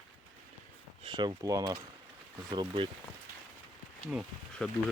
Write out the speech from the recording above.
Ще в планах зробити. Ну, ще дуже.